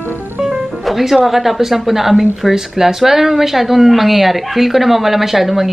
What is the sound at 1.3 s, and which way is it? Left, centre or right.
Speech, centre.